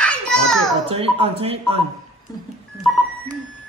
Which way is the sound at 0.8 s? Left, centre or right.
Centre.